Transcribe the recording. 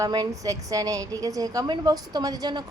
Comment সেকশানে, ঠিক আছে? কমেন্ট বক্স তো তোমাদের জন্য।